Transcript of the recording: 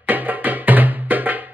(no speech)